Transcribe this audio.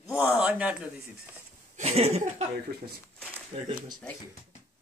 Whoa, I did not know these exist. Merry Christmas. Merry Christmas. Thank you.